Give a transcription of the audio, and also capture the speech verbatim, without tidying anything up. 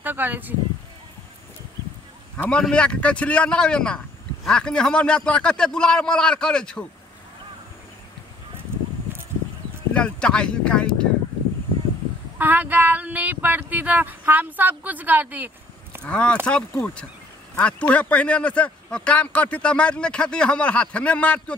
तऽ करै छी। हमर माय के कहै छलियै ना एना, अखनी हमर माय तोरा कते दुलार मलार करै छौ। ललचाही काहे के। अहाँ गाल नहीं पड़ती तो हम सब कुछ करती। हाँ सब कुछ। आ तूहे पहिने ने से काम करती तऽ मारि नहि खेती हमर हाथ नहि मारतो।